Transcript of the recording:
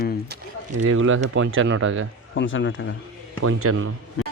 এই যেগুলো আছে 55 টাকা। 55 টাকা। 55।